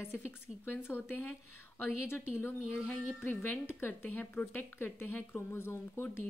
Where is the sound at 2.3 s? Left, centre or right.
Left.